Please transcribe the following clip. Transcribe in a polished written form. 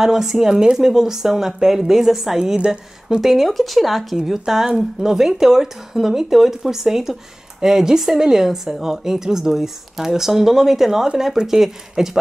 Assim a mesma evolução na pele desde a saída. Não tem nem o que tirar aqui, viu? Tá 98% de semelhança, ó, entre os dois, tá? Eu só não dou 99, né? Porque é de